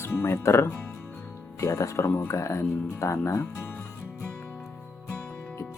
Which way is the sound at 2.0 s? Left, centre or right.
Left.